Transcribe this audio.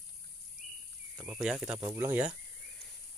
Gak apa-apa ya, kita bawa pulang ya.